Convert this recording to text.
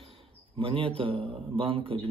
Монета банка.